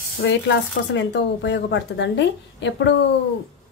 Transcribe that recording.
Weight loss కోసం ఎంతో ఉపయోగపడుతుందండి. ఎప్పుడు.